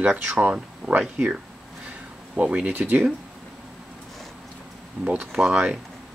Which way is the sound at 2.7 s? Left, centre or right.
Right.